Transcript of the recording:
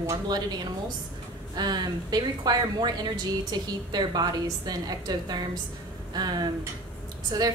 Warm-blooded animals. They require more energy to heat their bodies than ectotherms. So their